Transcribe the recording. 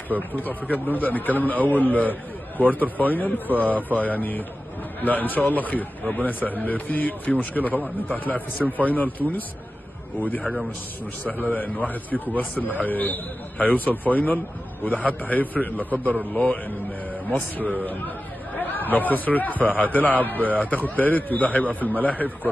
في بطوله افريقيا بنبدا نتكلم من أول quarter final، فيعني لا، ان شاء الله خير، ربنا يسهل. في مشكلة طبعا، انت هتلاعب في ال semi final تونس، ودي حاجة مش سهلة، لأن واحد فيكم بس اللي هيوصل final، وده حتى هيفرق لا قدر الله ان مصر لو خسرت فهتلعب هتاخد ثالث، وده هيبقى في الملاحق.